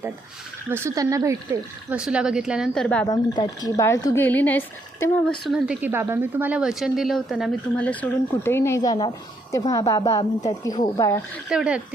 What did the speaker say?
वसू त्यांना भेटते. वसूला बघितल्यानंतर बाबा म्हणतात की बाळ, तू गेली नाहीस. तेव्हा वसू म्हणते की बाबा, मी तुम्हाला वचन दिलं होतं ना, मी तुम्हाला सोडून कुठेही नाही जाणार. तेव्हा बाबा म्हणतात की हो बाळा. तेवढ्यात.